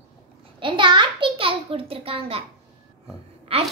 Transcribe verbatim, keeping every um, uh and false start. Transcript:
ரெண்டு ஆர்டிக்கல் கொடுத்துருக்காங்க.